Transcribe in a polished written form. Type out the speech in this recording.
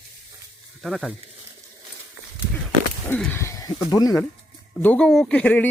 हटा ना खाली. दोन निघाले दोघं. Okay, ready.